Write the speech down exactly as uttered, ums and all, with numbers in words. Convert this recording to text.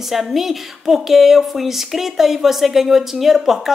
A mim, porque eu fui inscrita e você ganhou dinheiro por causa.